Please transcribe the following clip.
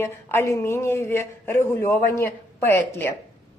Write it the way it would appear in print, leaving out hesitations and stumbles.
Алюмінієві регульовані петлі.